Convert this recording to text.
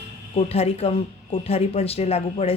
કોઠારી પંચને લાગુ પડે.